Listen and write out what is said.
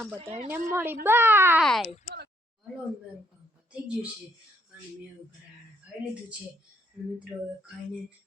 બધાને મળી, બાય. હાલો, મારું કામ પતી ગયું છે અને મેં હવે ઘરે ખાઈ લીધું છે. અને મિત્રો, હવે ખાઈને.